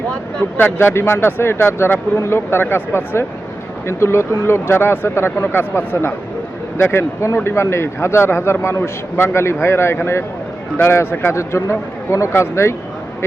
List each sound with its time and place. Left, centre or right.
0.5 s a man's voice: left
11.3 s a man's voice: left